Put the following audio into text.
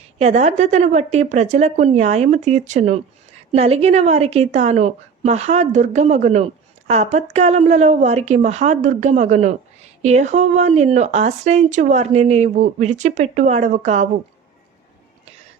యథార్థతను బట్టి ప్రజలకు న్యాయము తీర్చును. నలిగిన వారికి తాను మహాదుర్గమగును. ఆపత్కాలములలో వారికి మహాదుర్గమగును. యెహోవా నిన్ను ఆశ్రయించు వారిని నీవు విడిచిపెట్టువాడవు కావు.